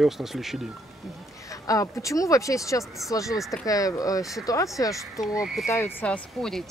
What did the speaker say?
На следующий день. А почему вообще сейчас сложилась такая ситуация, что пытаются оспорить?